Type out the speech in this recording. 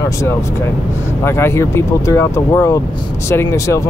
Ourselves, okay? Like I hear people throughout the world setting themselves